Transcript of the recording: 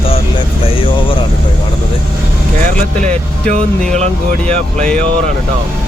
Fly ഓവറാണ് കേട്ടോ കാണുന്നത്. കേരളത്തിലെ ഏറ്റവും നീളം കൂടിയ ഫ്ലൈ ഓവറാണ് കേട്ടോ.